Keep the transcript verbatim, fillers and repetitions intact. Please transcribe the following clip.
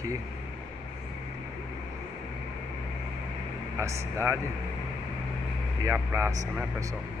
Aqui a cidade e a praça, né, pessoal?